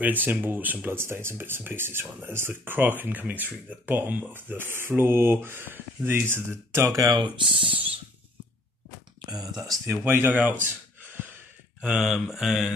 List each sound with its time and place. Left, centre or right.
0.0 s speech: right
7.2 s speech: right
9.3 s speech: right
10.0 s speech: right
11.8 s mantra: centre